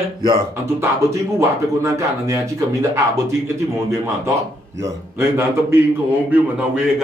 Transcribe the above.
Anto ta abo tin ku wak ku nan kana nechi kaminda abo tin e timon den man, to? Nan ta bin ku un biunga nan wega.